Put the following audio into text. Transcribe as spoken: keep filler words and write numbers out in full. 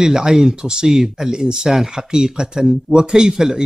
العين تصيب الإنسان حقيقة؟ وكيف العلاج؟